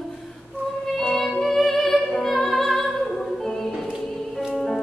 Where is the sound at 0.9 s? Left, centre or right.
Centre.